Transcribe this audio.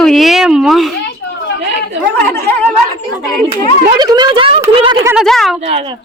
এ মা, বৌদি তুমিও যাও, তুমি বাকি কেন যাও।